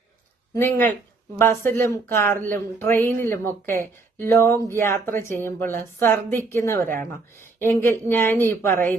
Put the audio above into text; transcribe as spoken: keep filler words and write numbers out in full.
നിങ്ങൾ ബസ്സിലും കാറിലും ട്രെയിനിലുമൊക്കെ ലോങ് യാത്ര ചെയ്യുമ്പോൾ ഛർദ്ദിക്കുന്നവരാണോ? എങ്കിൽ ഞാൻ ഈ പറയുന്ന.